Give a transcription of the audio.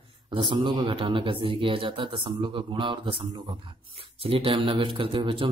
दशमलव का घटाना कैसे किया जाता है, दशमलव का गुणा और दशमलव का भाग। चलिए टाइम ना वेस्ट करते हुए बच्चों।